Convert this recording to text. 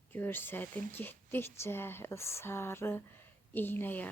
Göstərdim. Getdikcə sarı iynə.